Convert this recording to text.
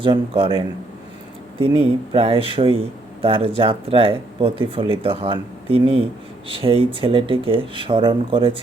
করেন। তিনি প্রায়শই তার যাত্রায় প্রতিফলিত হন। তিনি সেই ছেলেটিকে স্মরণ করেছিলেন।